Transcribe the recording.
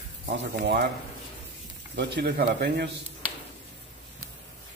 Vamos a acomodar dos chiles jalapeños.